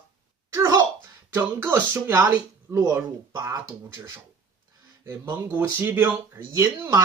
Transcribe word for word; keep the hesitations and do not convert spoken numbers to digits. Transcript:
之后，整个匈牙利落入拔都之手。这蒙古骑兵是饮马。